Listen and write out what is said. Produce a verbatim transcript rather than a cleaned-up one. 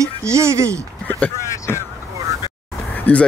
Yeevy. You say.